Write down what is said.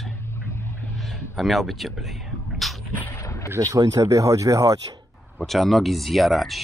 A miało być cieplej. Ze słońce wychodź, wychodź. Bo trzeba nogi zjarać.